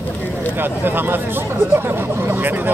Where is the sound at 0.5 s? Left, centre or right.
Right.